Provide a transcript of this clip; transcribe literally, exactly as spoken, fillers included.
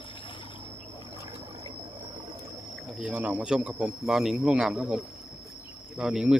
พี่มาหนองมาชมครับผมบ่าวหนิงลงน้ำครับผม บ่าวหนิงมือ